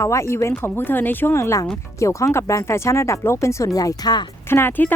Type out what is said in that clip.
ว่าอีเวนต์ของพวกเธอในช่วงหลังๆ เกี่ยวข้องกับแบรนด์แฟชั่นระดับโลกเป็นส่วนใหญ่ค่ะ ขณะที่